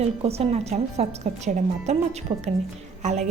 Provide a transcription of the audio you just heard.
కోసం నా channel subscribe చేయడం మాత్రం మర్చిపోకండి. అలాగే.